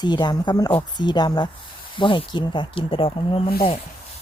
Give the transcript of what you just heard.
สีดำค่ะ มันออกสีดำแล้วบ่ให้กินค่ะ กินแต่ดอกมะยมมันได้